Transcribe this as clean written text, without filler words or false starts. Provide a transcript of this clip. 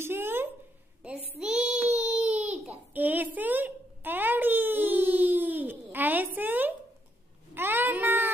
से ए से एड़ी, ऐ से ऐना।